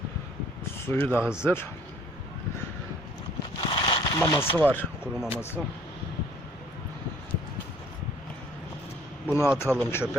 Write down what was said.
Suyu da hazır. Maması var, kuru maması. Bunu atalım çöpe.